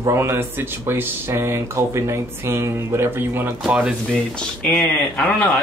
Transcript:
Rona situation, COVID-19, whatever you want to call this bitch. And I don't know, I